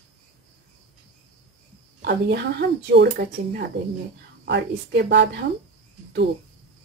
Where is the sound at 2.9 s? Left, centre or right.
Right.